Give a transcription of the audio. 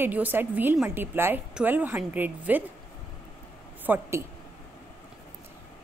Radio set, we'll multiply 1200 with 40.